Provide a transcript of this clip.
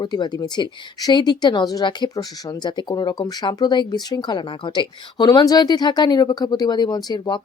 প্রতিবাদী মিছিল। সেই দিকটা নজর রাখে প্রশাসন, যাতে কোনো রকম সাম্প্রদায়িক বিশৃঙ্খলা না ঘটে। হনুমান জয়ন্তী থাকা নিরপেক্ষ প্রতিবাদী মঞ্চের।